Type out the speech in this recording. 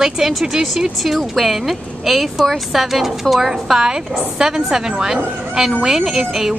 I'd like to introduce you to Win, A4745771, and Win is a